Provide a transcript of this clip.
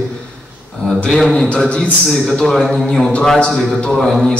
древние традиции, которые они не утратили, которые они